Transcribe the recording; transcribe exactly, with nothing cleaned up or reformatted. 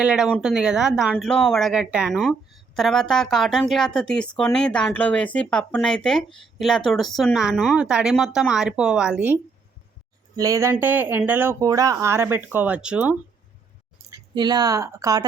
జల్లెడ ఉంటుంది కదా, దాంట్లో వడగట్టాను. తర్వాత కాటన్ క్లాత్ తీసుకొని దాంట్లో వేసి పప్పునైతే ఇలా తుడుస్తున్నాను. తడి మొత్తం ఆరిపోవాలి, లేదంటే ఎండలో కూడా ఆరబెట్టుకోవచ్చు. ఇలా కాటన్.